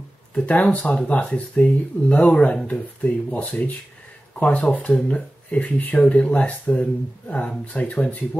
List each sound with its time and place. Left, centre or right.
0.3 s speech: left